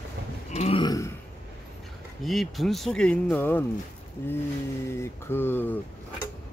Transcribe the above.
이 분 속에 있는 이 그